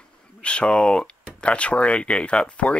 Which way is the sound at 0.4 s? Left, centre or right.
Centre.